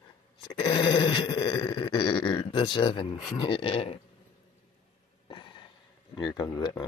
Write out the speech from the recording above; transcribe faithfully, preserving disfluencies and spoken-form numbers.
The seven. Here comes Batman.